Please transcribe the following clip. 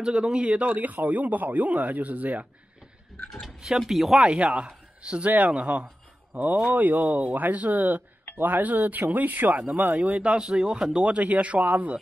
这个东西到底好用不好用啊？就是这样，先比划一下啊，是这样的哈。哦哟，我还是挺会选的嘛，因为当时有很多这些刷子。